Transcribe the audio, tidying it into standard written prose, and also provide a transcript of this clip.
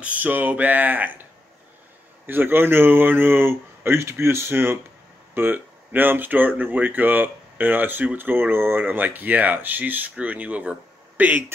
So bad. He's like, I know, I used to be a simp, but now I'm starting to wake up and I see what's going on. I'm like, yeah, she's screwing you over big.